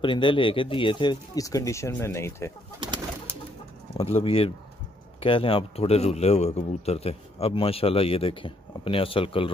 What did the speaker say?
परिंदे लेके दिए थे इस कंडीशन में नहीं थे, मतलब ये कह लें आप थोड़े रुले हुए कबूतर थे। अब माशाल्लाह ये देखें अपने असल कलर।